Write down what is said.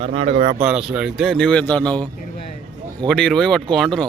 కర్ణాటక వ్యాపారస్తులు అడిగితే నువ్వు ఎంత అన్నావు? 1.20 పట్టుకో అంటున్నావు.